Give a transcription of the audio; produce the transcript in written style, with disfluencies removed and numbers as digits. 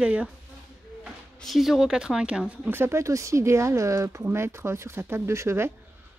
D'ailleurs. 6,95 €. Donc ça peut être aussi idéal pour mettre sur sa table de chevet.